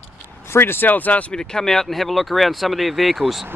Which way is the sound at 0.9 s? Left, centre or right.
Left.